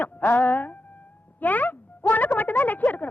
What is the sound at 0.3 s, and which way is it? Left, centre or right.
A woman's voice, left.